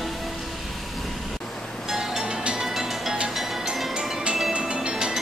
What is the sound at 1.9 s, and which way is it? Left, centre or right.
Music, centre.